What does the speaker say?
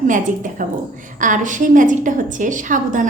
Magic দেখাবো। আর সেই ম্যাজিকটা হচ্ছে সাবুদানা।